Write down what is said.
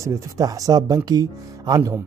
بدك تفتح حساب بنكي عندهم.